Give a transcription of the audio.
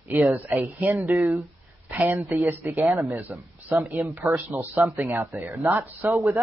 is a Hindu pantheistic animism, some impersonal something out there. Not so with